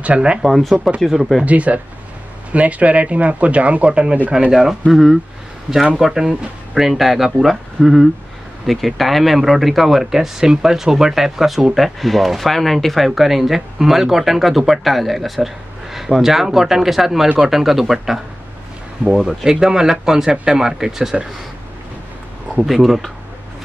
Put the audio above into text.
चल रहा है। 525 रुपये। जी sir. Next variety मैं आपको जाम कॉटन में दिखाने जा रहा हूँ। जाम कॉटन प्रिंट आएगा पूरा। देखिए टाई में एम्ब्रॉयडरी का वर्क है, simple sober type का सूट है। 595 का रेंज है। मल कॉटन का दुपट्टा आ जाएगा सर। जाम कॉटन के साथ मल कॉटन का दुपट्टा, बहुत अच्छा, एकदम अलग कॉन्सेप्ट है मार्केट से सर। खूबसूरत।